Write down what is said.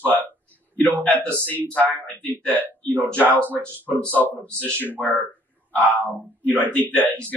But, you know, at the same time, I think that, you know, Giles might just put himself in a position where, you know, I think that he's going